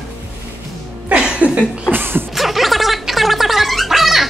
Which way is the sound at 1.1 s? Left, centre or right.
Right.